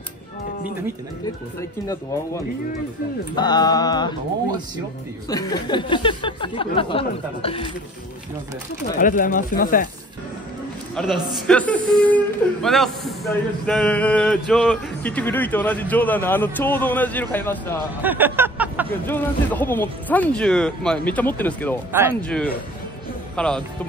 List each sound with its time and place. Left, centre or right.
1.9 s speech: centre
5.3 s speech: centre
8.8 s speech: left
11.0 s speech: centre
17.7 s speech: centre
19.0 s speech: centre